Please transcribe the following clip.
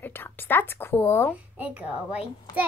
Tops. That's cool. It go like this.